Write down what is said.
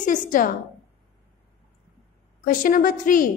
Sister. Question number 3.